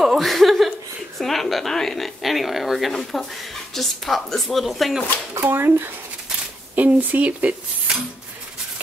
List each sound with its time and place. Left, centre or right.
0.0 s chuckle: centre
2.9 s a woman's voice: centre
5.4 s speech: right
6.7 s speech: right